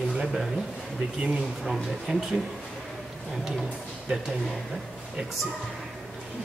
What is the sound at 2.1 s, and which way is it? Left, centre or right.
Speech, right.